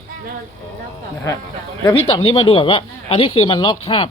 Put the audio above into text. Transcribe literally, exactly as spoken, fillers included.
นะฮะเดี๋ยวพี่จับนี้มาดูก่อนว่า อันนี้คือมันลอกคราบ